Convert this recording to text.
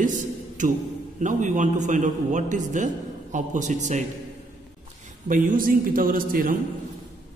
Is 2. Now we want to find out what is the opposite side. By using Pythagoras theorem,